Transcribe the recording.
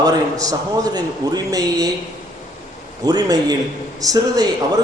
அவரின் சகோதரனின் உரிமையில் சிறிதை.